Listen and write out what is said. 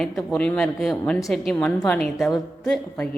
அனைத்து பொருளுமே இருக்குது. மண் சட்டி மண்பானையை தவிர்த்து பாக்கி.